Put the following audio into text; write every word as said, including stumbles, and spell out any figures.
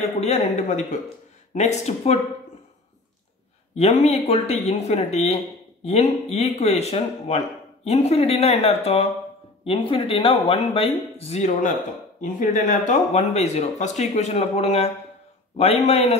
கூடிய ரெண்டு மதிப்பு. Next, put m equal to infinity in equation one. இன்ஃபினிட்டினா என்ன அர்த்தம்? இன்ஃபினிட்டினா ஒன் பை ஜீரோன்னு அர்த்தம். இன்ஃபினிட்டி என்ன அர்த்தம்? One by zero. First ஈக்குவேஷனில் போடுங்க. Y minus.